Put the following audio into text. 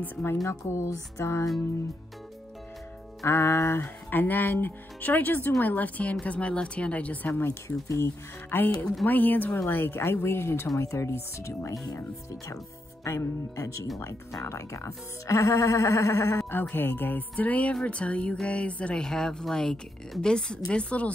My knuckles done. And then, should I just do my left hand? Because my left hand, I just have my Kewpie. My hands were like, I waited until my 30s to do my hands because I'm edgy like that, I guess. Okay, guys, did I ever tell you guys that I have like this little